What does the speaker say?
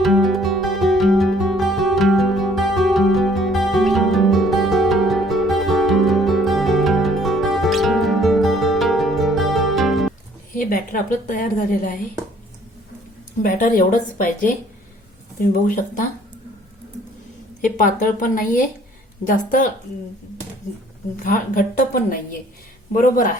हे बॅटर आपलं तयार झालेलं आहे. बॅटर एवढंच पाहिजे, तुम्ही बघू शकता. हे पातळ पण नाही आहे, जास्त घट्ट पण नाही आहे, बरोबर आहे.